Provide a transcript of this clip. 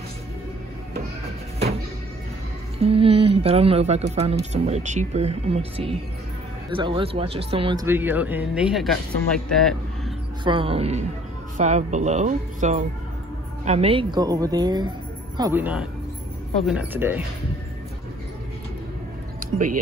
But I don't know if I could find them somewhere cheaper. I'm gonna see. Because I was watching someone's video and they had got some like that from Five Below. So I may go over there. Probably not. Probably not today. But yeah.